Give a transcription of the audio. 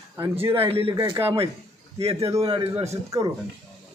आणि जी राहिलेली काही काम आहेत ती येत्या 2-2.5 वर्षात करू.